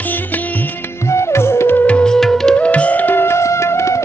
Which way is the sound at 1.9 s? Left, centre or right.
Centre.